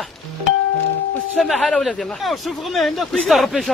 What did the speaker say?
Ur tettsamaḥ ara ولادي. شوف غمي عندك. استر ربي.